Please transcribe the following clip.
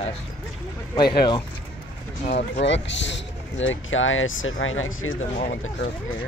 Wait, who? Brooks, the guy I sit right next to, the one with the curly hair.